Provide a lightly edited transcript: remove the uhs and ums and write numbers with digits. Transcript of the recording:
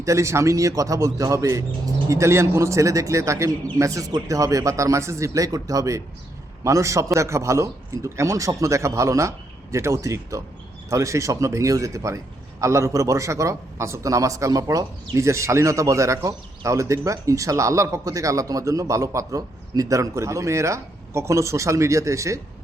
Italy স্বামী নিয়ে কথা বলতে হবে, ইতালিয়ান কোনো ছেলে দেখলে তাকে মেসেজ করতে হবে বা তার মেসেজ রিপ্লাই করতে হবে। মানুষ স্বপ্ন দেখা ভালো, কিন্তু এমন স্বপ্ন দেখা ভালো না যেটা অতিরিক্ত, তাহলে সেই স্বপ্ন ভেঙেও যেতে পারে। আল্লাহর উপরে ভরসা করো, পাঁচ ওয়াক্ত নামাজ কালমা পড়ো, নিজের শালীনতা বজায় রাখো, তাহলে দেখবা ইনশাল্লাহ আল্লাহর পক্ষ থেকে আল্লাহ তোমার জন্য ভালো পাত্র নির্ধারণ করে। ভালো মেয়েরা কখনো সোশ্যাল মিডিয়াতে এসে